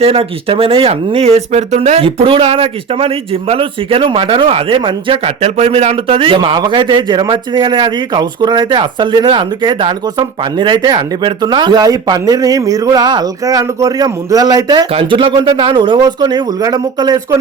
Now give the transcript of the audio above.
నాకు ఇష్టమైనవి అన్ని వేసి పెడుతుండే. ఇప్పుడు కూడా నాకు ఇష్టమని జింబలు, చికెన్, మటన్ అదే మంచిగా కట్టెల పొయ్యి మీద వండుతుంది. మా అవ్వకైతే జ్వరం వచ్చింది కానీ అది కౌసుకూర అయితే అస్సలు తినదు. అందుకే దానికోసం పన్నీర్ అయితే అండి పెడుతున్నా. ఇక ఈ పన్నీర్ ని మీరు కూడా అల్కగా వండుకోరు. ఇక ముందుగా అయితే కంచుట్లో కొంత నూనె పోసుకొని ఉల్లిగడ్డ ముక్కలు వేసుకొని.